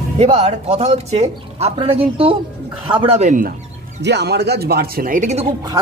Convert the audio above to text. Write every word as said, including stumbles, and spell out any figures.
এবার কথা হচ্ছে, আপনারা কিন্তু ঘাবড়াবেন না যে আমার গাছ বাড়ছে না, এটা কিন্তু খুব খারাপ।